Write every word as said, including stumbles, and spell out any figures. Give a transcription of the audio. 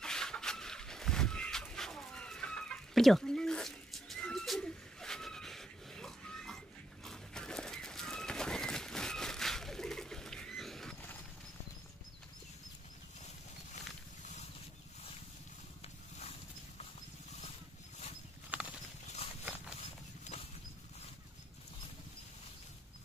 പിടിക്കോ?